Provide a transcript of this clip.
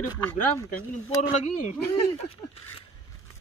20 gram, ikan ini bodoh lagi.